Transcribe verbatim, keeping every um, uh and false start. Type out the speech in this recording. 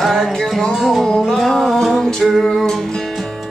I can hold on to.